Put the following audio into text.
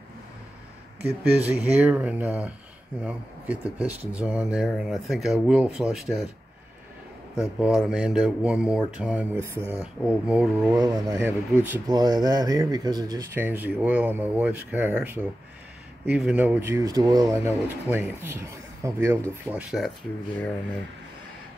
Get busy here and you know, get the pistons on there, and I think I will flush that bottom end out one more time with old motor oil, and I have a good supply of that here because I just changed the oil on my wife's car, so even though it's used oil, I know it's clean. So I'll be able to flush that through there and then